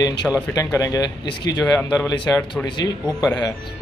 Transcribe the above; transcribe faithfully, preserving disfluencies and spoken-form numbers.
इंशाल्लाह फिटिंग करेंगे। इसकी जो है अंदर वाली साइड थोड़ी सी ऊपर है।